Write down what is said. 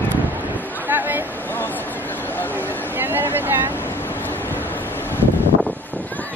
That way. Yeah, a little bit down.